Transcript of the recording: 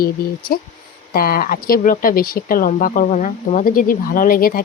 দিয়েছে। তা আজকের ব্লগটা বেশি একটা লম্বা করব না। তোমাদের যদি ভালো লেগে থাকে।